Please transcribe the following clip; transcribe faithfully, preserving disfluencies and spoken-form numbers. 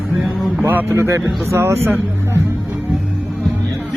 Багато людей підписалося.